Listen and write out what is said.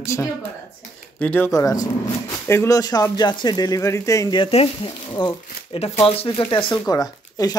Video করা আছে। এগুলো সব যাচ্ছে ডেলিভারিতে ইন্ডিয়াতে। ও, এটা ফলস পিকো ট্যাসেল করা। এই।